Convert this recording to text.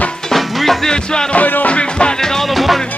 We still trying to wait on Big Rodney and all the artists.